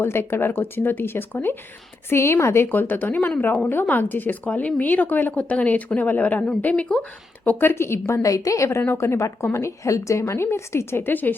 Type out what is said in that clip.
కొలత ఎక్కడి వరకు వచ్చిందో తీసేసుకొని సేమ్ అదే కొలతతోని మనం రౌండ్గా మార్క్ చేసేసుకోవాలి. మీరు ఒకవేళ కొత్తగా నేర్చుకునే వాళ్ళు ఎవరైనా ఉంటే మీకు ఒక్కరికి ఇబ్బంది అయితే ఎవరైనా ఒకరిని పట్టుకోమని హెల్ప్ చేయమని మీరు స్టిచ్ అయితే.